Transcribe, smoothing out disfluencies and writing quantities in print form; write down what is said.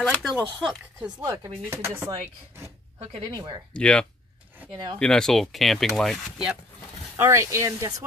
I like the little hook because look, I mean, you can just like hook it anywhere. Yeah. You know? Be a nice little camping light. Yep. All right, and guess what?